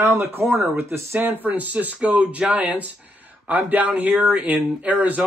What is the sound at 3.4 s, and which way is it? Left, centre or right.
Speech, right.